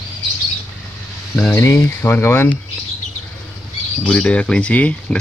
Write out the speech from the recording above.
Nah, ini kawan-kawan budidaya kelinci nggak.